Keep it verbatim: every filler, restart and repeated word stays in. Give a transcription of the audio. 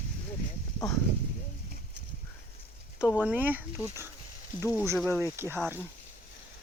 О. То вони тут дуже великі, гарні.